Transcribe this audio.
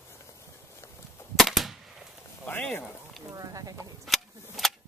Bam! Right.